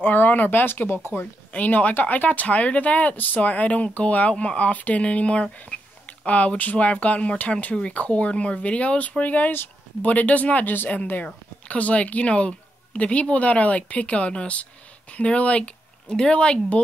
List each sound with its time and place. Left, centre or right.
0.0 s speech: left
1.5 s speech: left